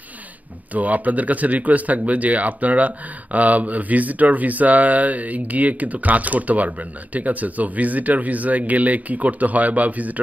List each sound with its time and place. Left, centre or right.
0.7 s speech: right